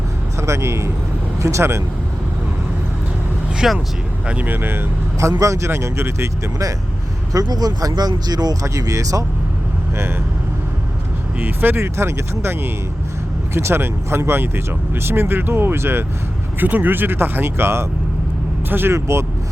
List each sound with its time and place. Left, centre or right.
0.3 s speech: right
3.6 s speech: centre
4.3 s speech: right
5.4 s speech: right
7.3 s speech: right
8.6 s speech: right
11.3 s speech: right
11.9 s speech: right
16.6 s speech: right